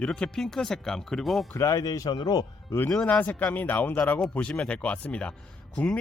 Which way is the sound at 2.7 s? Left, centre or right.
Left.